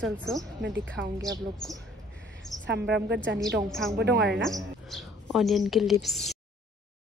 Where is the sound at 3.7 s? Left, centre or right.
Centre.